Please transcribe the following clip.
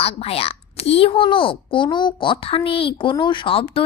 ভাইয়া। কি হলো? কোনো কথা নেই, কোনো শব্দ।